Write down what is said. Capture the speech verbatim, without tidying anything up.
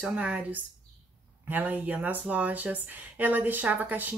Funcionários, ela ia nas lojas, ela deixava caixinha.